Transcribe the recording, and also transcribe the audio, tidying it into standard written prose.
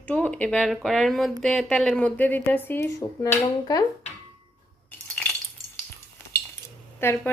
একটু এবার কড়াইয়ের মধ্যে তেলের মধ্যে দিতেছি শুকনা লঙ্কা, তারপর।